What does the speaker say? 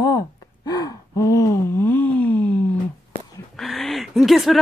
Up. And guess what?